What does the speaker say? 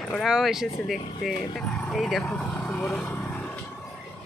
ওরাও এসেছে দেখতে। এই দেখো বড়।